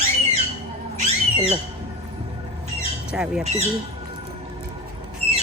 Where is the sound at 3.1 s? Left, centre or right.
Centre.